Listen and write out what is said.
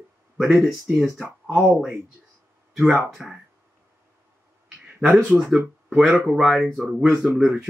but it extends to all ages throughout time. Now, this was the poetical writings or the wisdom literature.